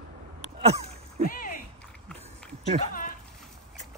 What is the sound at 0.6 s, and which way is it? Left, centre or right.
Speech, centre.